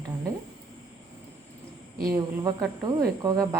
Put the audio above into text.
అండి. ఈ ఉలవకట్టు ఎక్కువగా.